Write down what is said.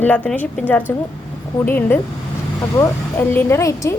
എല്ലാത്തിനും ഷിപ്പിംഗ് ചാർജും കൂടിയുണ്ട്. അപ്പോൾ എല്ലിന്റെ റേറ്റ്.